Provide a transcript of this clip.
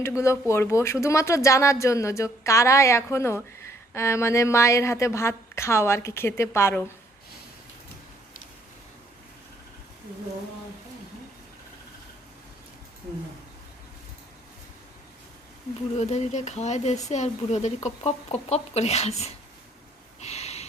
গুলো পড়বো শুধুমাত্র জানার জন্য যে কারা এখনও মানে মায়ের হাতে ভাত খাও আর কি, খেতে পারো। বুড়োদারিরা খাওয়াই দিচ্ছে আর বুড়োদারি কপ কপ কপ কপ করে খাচ্ছে।